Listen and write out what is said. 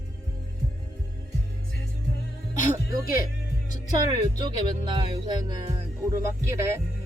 여기 주차를 이쪽에 맨날 요새는 오르막길에.